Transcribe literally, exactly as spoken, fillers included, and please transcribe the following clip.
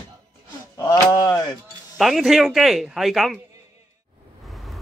唉。等挑機係咁。